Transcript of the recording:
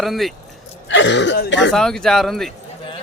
ఉంది, మా స్వామికి చారుంది.